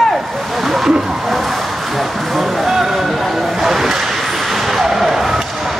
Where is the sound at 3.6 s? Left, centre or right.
Centre.